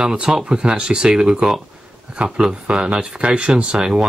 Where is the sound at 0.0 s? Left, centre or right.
Centre.